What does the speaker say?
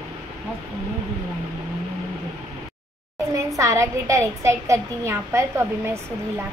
बस तूने दिलवाई, मैंने नहीं दिलवाई। मैंने सारा ग्लिटर एक साइड कर दी यहाँ पर, तो अभी मैं इसको हिला।